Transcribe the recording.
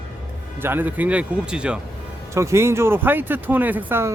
이제 안에도 굉장히 고급지죠. 저 개인적으로 화이트 톤의 색상.